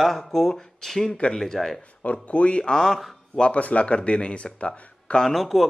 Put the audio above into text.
को छीन कर ले जाए और कोई आंख वापस लाकर दे नहीं सकता। कानों को।